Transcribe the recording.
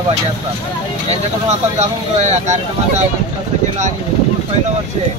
सहभागी असतात. यांच्याकडून आपण जाणून घेऊया या कार्यक्रमाचं आयोजन कसं केलं आणि हे पहिलं वर्ष आहे.